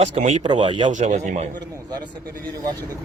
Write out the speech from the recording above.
Ласка, мої права, я вже вас Я вам знімаю. поверну. Зараз я перевірю ваші документи.